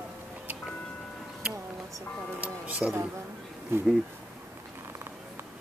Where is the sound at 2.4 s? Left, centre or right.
Right.